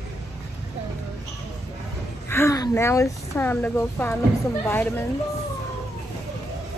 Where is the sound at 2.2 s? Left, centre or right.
Centre.